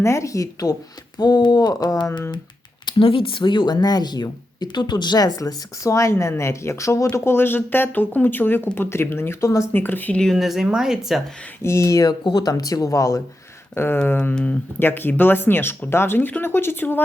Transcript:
Енергії, то поновіть свою енергію. І тут жезли, сексуальна енергія. Якщо ви отако лежите, то якому чоловіку потрібно? Ніхто в нас некрофілією не займається, і кого там цілували? Як її, Білосніжку, да? Вже ніхто не хоче цілувати.